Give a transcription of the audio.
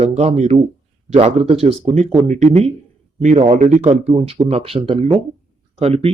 విధంగా మీరు జాగ్రత్త చేసుకుని కొన్నిటిని మీరు ఆల్రెడీ కలిపి ఉంచుకున్న అక్షంతల్లో కలిపి.